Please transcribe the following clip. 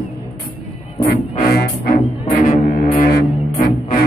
(no speech)